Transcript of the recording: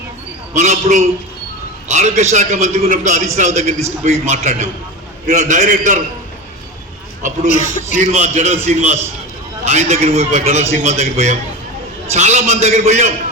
మనం అప్పుడు ఆరోగ్య శాఖ మంత్రి ఉన్నప్పుడు హరీష్ రావు దగ్గర తీసుకుపోయి మాట్లాడినాం. ఇక్కడ డైరెక్టర్ అప్పుడు శ్రీనివాస్, జడల శ్రీనివాస్ ఆయన దగ్గర పోయి, జడల శ్రీనివాస్ దగ్గర పోయాం. చాలా మంది దగ్గర పోయాం.